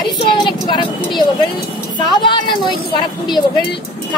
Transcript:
பரிசோதனைக்கு வரக்கூடியவர்கள், சாதாரண நோய்க்கு வரக்கூடியவர்கள்.